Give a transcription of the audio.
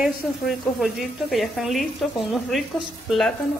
Esos ricos rollitos que ya están listos con unos ricos plátanos.